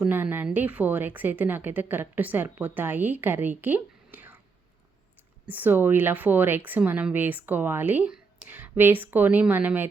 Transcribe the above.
ఉన్నానండి. 4 ఎగ్స్ అయితే నాకైతే కరెక్ట్ సరిపోతాయి కర్రీకి. సో ఇలా 4 ఎగ్స్ మనం వేసుకోవాలి. వేసుకొని మనమైతే.